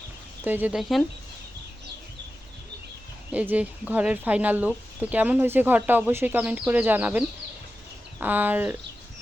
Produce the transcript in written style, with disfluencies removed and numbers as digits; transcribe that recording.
তো এই যে দেখেন, এই যে ঘরের ফাইনাল লুক। তো কেমন হয়েছে ঘরটা অবশ্যই কমেন্ট করে জানাবেন। আর